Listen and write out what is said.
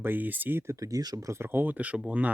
Її сіяти тоді, щоб розраховувати, щоб вона.